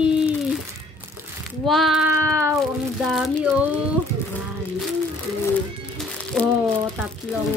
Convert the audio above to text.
Wow! Ang dami oh. 1, 2, oh, tatlong.